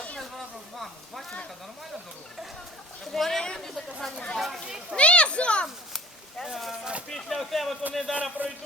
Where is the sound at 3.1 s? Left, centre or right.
Centre.